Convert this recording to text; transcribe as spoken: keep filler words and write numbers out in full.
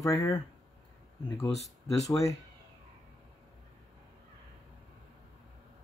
Right here, and it goes this way.